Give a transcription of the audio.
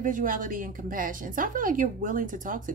Individuality and compassion. So I feel like you're willing to talk to